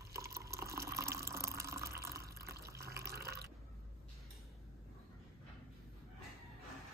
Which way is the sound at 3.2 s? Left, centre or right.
Right.